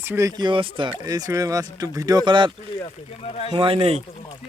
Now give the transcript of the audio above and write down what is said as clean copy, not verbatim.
ছুঁড়ে কি অবস্থা, এই ছুঁড়ে মাছ একটু ভিডিও করার সময় নেই।